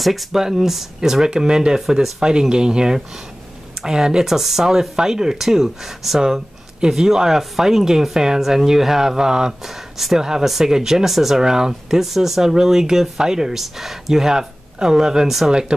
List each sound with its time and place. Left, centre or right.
0.0 s speech: centre
0.3 s speech: centre
1.8 s speech: centre
2.5 s speech: right
4.3 s speech: centre
12.0 s speech: centre
13.6 s speech: centre
15.2 s speech: centre